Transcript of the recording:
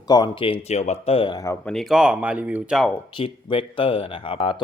กรเคนเจลบัตเตอร์นะครับ วันนี้ก็มารีวิวเจ้า Kit Vector นะครับ